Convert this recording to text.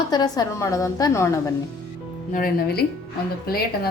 ಯಾವ ಥರ ಸರ್ವ್ ಮಾಡೋದು ಅಂತ ನೋಡೋಣ ಬನ್ನಿ. ನೋಡಿ, ನಾವಿಲ್ಲಿ ಒಂದು ಪ್ಲೇಟನ್ನು.